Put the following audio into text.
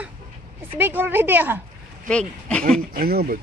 It's big already ah. Big. I know, but.